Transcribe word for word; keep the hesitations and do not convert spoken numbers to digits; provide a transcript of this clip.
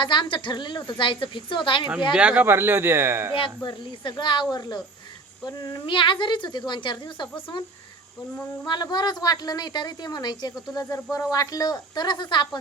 आज आमचं ठरलेलं होतं जायचं, फिक्स होतं. आम्ही बॅग आम्ही बॅगा भरल्या होत्या. बॅग भरली, सगळं आवरलं. पण मी आजारीच होते दोन चार दिवसापासून. पण मग मला बरंच वाटलं नाही, तरी ते म्हणायचे की तुला जर बरं वाटलं तरच आपण.